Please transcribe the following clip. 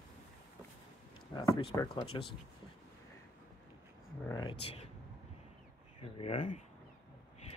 Three spare clutches. All right, here we are.